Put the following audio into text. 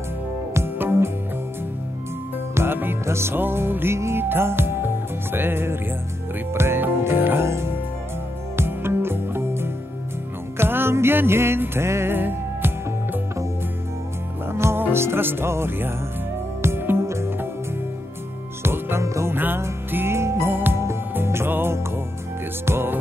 La vita solita, seria, riprenderai. Non cambia niente la nostra storia, soltanto un attimo, un gioco che scorre.